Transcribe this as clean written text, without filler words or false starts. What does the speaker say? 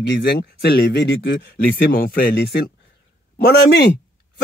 Glizin se lever et dire que laissez mon frère, laissez. Mon ami,